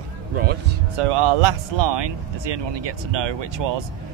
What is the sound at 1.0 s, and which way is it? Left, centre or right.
Speech, right.